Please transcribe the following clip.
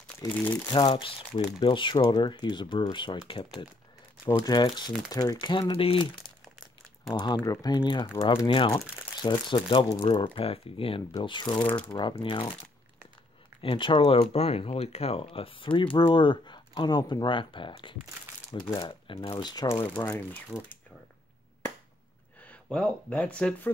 88 Topps. We have Bill Schroeder. He's a Brewer, so I kept it. Bo Jackson, Terry Kennedy, Alejandro Pena, Robin Yount. So that's a double Brewer pack again. Bill Schroeder, Robin Yount, and Charlie O'Brien. Holy cow. A three Brewer unopened rack pack. Look at that. And that was Charlie O'Brien's rookie card. Well, that's it for